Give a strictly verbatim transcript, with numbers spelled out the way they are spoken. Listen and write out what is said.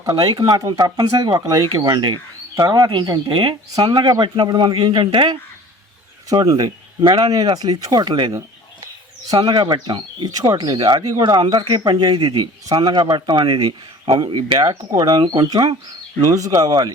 ఒక లైక్ మాత్రం తప్పనిసరిగా ఒక లైక్ ఇవ్వండి. తర్వాత ఏంటంటే సన్నగా పట్టినప్పుడు మనకి ఏంటంటే చూడండి, మెడ అనేది అసలు ఇచ్చుకోవట్లేదు. సన్నగా పట్టాం, ఇచ్చుకోవట్లేదు. అది కూడా అందరికీ పనిచేయదు ఇది సన్నగా పట్టడం అనేది. ఈ బ్యాక్ కూడా కొంచెం లూజ్ కావాలి.